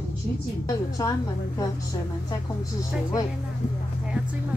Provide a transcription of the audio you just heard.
取景，有专门的水门在控制水位。